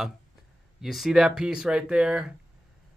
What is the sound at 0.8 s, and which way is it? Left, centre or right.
Speech, centre.